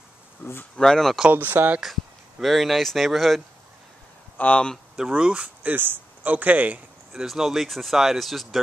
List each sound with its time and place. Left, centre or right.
0.4 s speech: left
0.7 s speech: centre
1.3 s speech: right
1.8 s speech: centre
4.4 s speech: centre
4.9 s speech: centre
7.1 s speech: centre